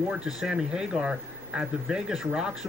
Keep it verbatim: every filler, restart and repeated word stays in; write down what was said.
Award to Sammy Hagar at the Vegas Rocks.